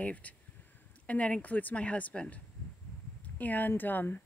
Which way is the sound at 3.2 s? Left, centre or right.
Left.